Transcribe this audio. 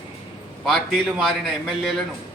పార్టీలు మారిన ఎమ్మెల్యేలను.